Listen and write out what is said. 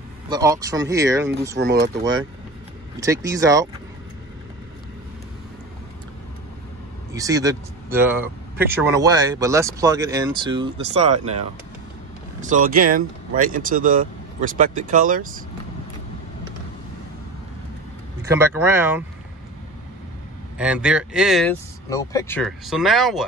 The aux from here, let me move the remote out the way. You take these out. You see the picture went away, but let's plug it into the side now. So again, right into the respected colors. We come back around and there is no picture. So now what?